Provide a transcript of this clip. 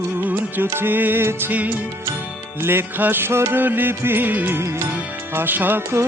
সূর্য চেয়েছি, লেখা স্বরলিপি আশা।